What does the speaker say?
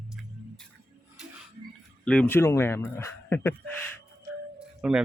ลืมชื่อโรงแรมแล้ว โรงแรม